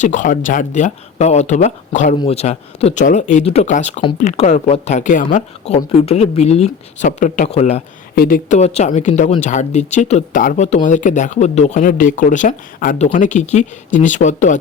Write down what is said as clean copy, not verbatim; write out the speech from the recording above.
ঘর ঝাড় দেওয়া বা অথবা ঘর মোছা। তো চলো, এই দুটো কাজ কমপ্লিট করার পর থাকে আমার কম্পিউটারের বিলিং সফটওয়্যারটা খোলা। এই দেখতে পাচ্ছ, আমি কিন্তু এখন ঝাড় দিচ্ছি। তো তারপর তোমাদেরকে দেখাবো দোকানের ডেকোরেশন আর দোকানে কী কী জিনিসপত্র আছে।